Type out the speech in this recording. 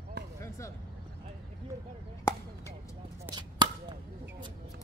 10-7. If you had a better.